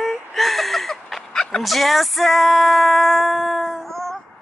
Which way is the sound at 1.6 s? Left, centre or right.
Centre.